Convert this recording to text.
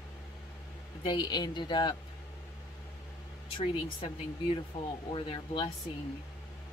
They ended up treating something beautiful or their blessing.